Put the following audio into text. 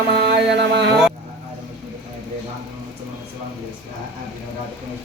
నమః.